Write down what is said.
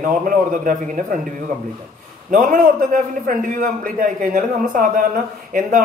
Normal ഓർത്തോഗ്രാഫിക്കിന്റെ front view complete ആയി. Normal ഓർത്തോഗ്രാഫിന്റെ front view complete ആയി കഴിഞ്ഞാൽ നമ്മൾ സാധാരണ എന്താണ്